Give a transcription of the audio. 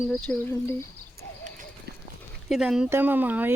చూడండి. ఇదంతా మా మావయ్య.